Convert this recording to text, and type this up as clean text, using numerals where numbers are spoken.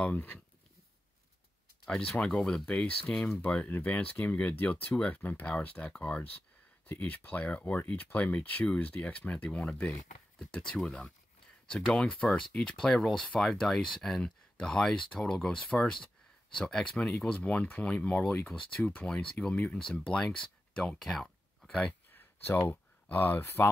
I just want to go over the base game, but in advanced game, you're going to deal 2 X-Men Powerstack cards to each player, or each player may choose the X-Men that they want to be, the two of them. So going first, each player rolls 5 dice, and the highest total goes first. So X-Men equals 1 point, Marvel equals 2 points, Evil Mutants and blanks don't count, okay? So follow.